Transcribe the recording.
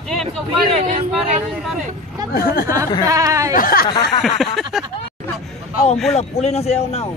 James, og pare, James pare, James pare. Atay. Oh, ang bola, puli na siya na.